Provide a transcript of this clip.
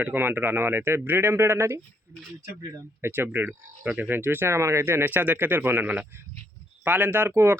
పెట్టుకోమంటారు అన్న వాళ్ళు అయితే. బ్రీడ్ ఏం బ్రీడ్ అన్నది? HF breed. HF breed. Okay friends, చూసినారా మనకైతే. నెక్స్ట్ దగ్గరికి వెళ్ళిపోన్నాను. మళ్ళీ పాలు ఎంత వరకు?